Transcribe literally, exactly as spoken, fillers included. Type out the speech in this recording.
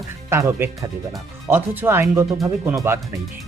তারও ব্যাখ্যা দেবে না। অথচ আইনগতভাবে কোনো বাধা নেই।